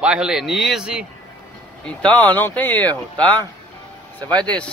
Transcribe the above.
Bairro Lenise. Então, ó, não tem erro, tá? Você vai descer.